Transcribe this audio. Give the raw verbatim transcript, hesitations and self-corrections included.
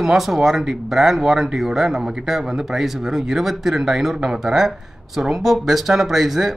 மாதம் warranty, brand வாரண்டியோட நம்மக்கிட்ட வந்து ப்ரைஸ் வெறும் இருபத்தி ரெண்டு ஐநூறுக்கு நம்ம தரேன். ஸோ ரொம்ப பெஸ்ட்டான ப்ரைஸு.